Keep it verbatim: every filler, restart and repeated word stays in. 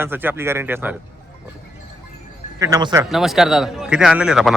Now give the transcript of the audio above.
माणसाची आपली गॅरंटी असणार आहे. नमस्कार. नमस्कार दादा. किती आणलेले आहेत आपण?